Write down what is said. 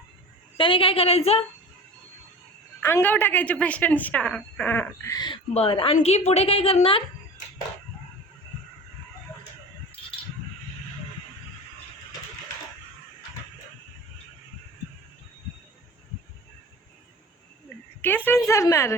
त्याने काय करायचं? अंगावर टाकायचे पेशंटच्या. हां, बरं. आणखी पुढे काय करणार? केस विंचरणार.